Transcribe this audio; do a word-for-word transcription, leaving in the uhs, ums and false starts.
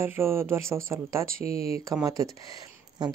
Doar s-au salutat și cam atât.